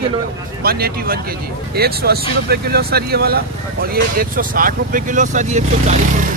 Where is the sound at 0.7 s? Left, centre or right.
Right.